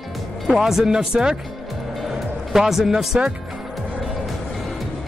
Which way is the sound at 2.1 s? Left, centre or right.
Centre.